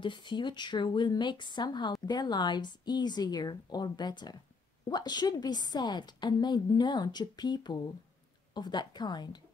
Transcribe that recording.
The future will make somehow their lives easier or better. What should be said and made known to people of that kind?